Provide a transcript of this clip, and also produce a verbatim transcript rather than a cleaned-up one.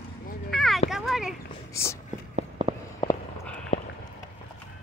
Ah, I got water.